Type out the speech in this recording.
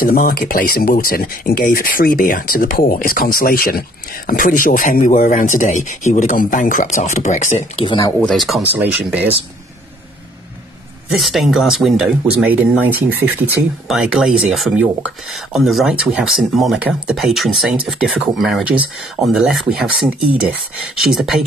To the marketplace in Wilton and gave free beer to the poor as consolation. I'm pretty sure if Henry were around today, he would have gone bankrupt after Brexit, giving out all those consolation beers. This stained glass window was made in 1952 by a glazier from York. On the right we have St Monica, the patron saint of difficult marriages. On the left we have St Edith. She's the patron